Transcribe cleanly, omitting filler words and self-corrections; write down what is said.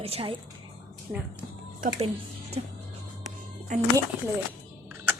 ใช้ นะ ก็เป็น อันนี้เลย